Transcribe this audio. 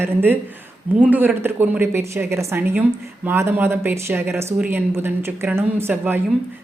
இருந்து 3 வருடத்திற்கு ஒரு முறை பயிற்சியாகிற சனியும், மாதம் மாதம் பயிற்சியாகிற சூரியன், புதன், சுக்கிரனும் செவ்வாயும்.